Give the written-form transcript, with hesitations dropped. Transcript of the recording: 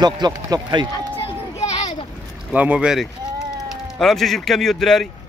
طلق طلق طلق حي. اللهم بارك. أنا نمشي نجيب كاميو الدراري.